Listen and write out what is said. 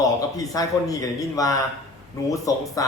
อบกับพี่ชายคนนี้ก็ได้ยินว่า หนูสงส